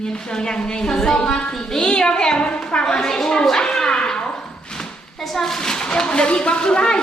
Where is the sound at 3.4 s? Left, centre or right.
Centre.